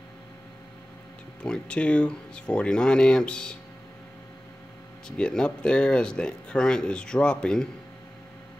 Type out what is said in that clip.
2.2, it's 49 amps. It's getting up there as the current is dropping.